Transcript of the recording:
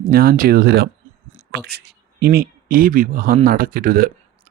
ഞാൻ ചെയ്തു തരാം. പക്ഷേ ഇനി ഈ വിവാഹം നടക്കരുത്.